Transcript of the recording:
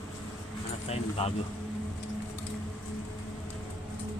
Hanap tayo ng bago.